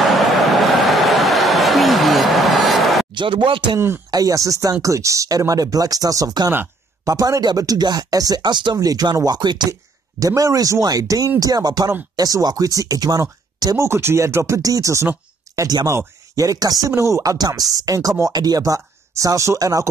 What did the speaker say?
George Boateng ɛyɛ assistant coach ɛde ma the Black Stars of Ghana. Papa no de abɛto dwa ɛsɛ Aston Villa adwuma no waquit. The main reason why den nti na papa no ɛsɛ waquit adwuma no, tɛmu kutu yɛ drop details no ɛde ama wo. Yɛde Kasim no ho Adams nkɔmɔ ɛde ɛba saa so ɛna akɔ.